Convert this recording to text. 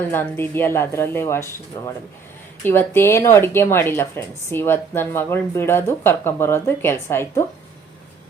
ನಂದಿದೆಯಲ್ಲ, ಅದರಲ್ಲೇ ವಾಶ್ ಮಾಡೋದು. ಇವತ್ತೇನು ಅಡುಗೆ ಮಾಡಿಲ್ಲ ಫ್ರೆಂಡ್ಸ್. ಇವತ್ತು ನನ್ನ ಮಗಳನ್ನ ಬಿಡೋದು, ಕರ್ಕೊಂಬರೋದು ಕೆಲಸ ಆಯಿತು.